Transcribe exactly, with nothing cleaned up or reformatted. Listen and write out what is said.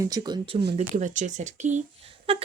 నుంచి కొంచెం ముందుకు వచ్చేసరికి.